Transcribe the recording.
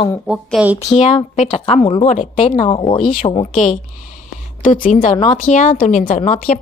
Ua ke thiab peb rov qab mus luaj daim teb no ua ib xyoos ua ke. Tus txiv ntxawm no thiab tus niam ntxawm no thiab.